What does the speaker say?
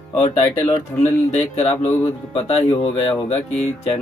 और टाइटल और थंबनेल देखकर आप लोगों को पता ही हो गया होगा कि